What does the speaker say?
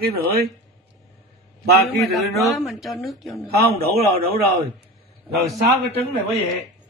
Ký rưỡi, 3 ký rưỡi nước. Mình cho nước vô nữa. Không, đủ rồi, đủ rồi. Rồi 6 cái trứng này quý vị.